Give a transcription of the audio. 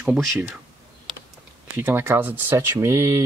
Combustível. Fica na casa de 7,5,